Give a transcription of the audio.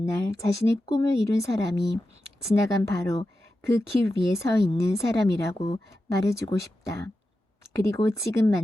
날 자신의 꿈을 이룬 사람이 지나간 바로 그 길 위에 서 있는 사람이라고 말해주고 싶다. 그리고 지금.